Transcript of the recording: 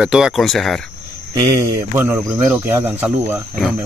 Todo aconsejar. Bueno, lo primero que hagan salud, es lo mejor.